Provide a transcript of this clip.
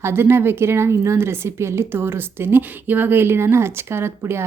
ಅದನ್ನು ಬೇಕಿದ್ರೆ ನಾನು ಇನ್ನೊಂದು ರೆಸಿಪಿಯಲ್ಲಿ ತೋರಿಸ್ತೀನಿ. ಇವಾಗ ಇಲ್ಲಿ ನಾನು ಅಚ್ಚ ಖಾರದ ಪುಡಿ.